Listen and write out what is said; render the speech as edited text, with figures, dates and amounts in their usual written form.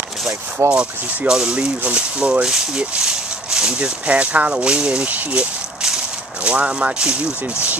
It's like fall because you see all the leaves on the floor and shit. And we just passed Halloween and shit. And why am I keep using shit?